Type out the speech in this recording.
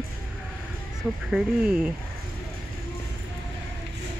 So pretty.